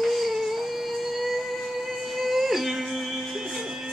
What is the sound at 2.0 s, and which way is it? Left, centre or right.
Music, centre.